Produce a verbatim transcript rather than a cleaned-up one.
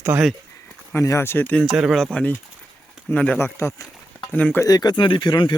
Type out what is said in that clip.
आहे आणि ह्या असे तीन चार वेळा पाणी नद्या लागतात. तर नेमकं एकच नदी फिरून फिरून.